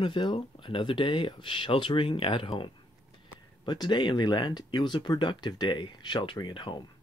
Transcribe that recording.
Coronaville, another day of sheltering at home. But today in Leland, it was a productive day sheltering at home.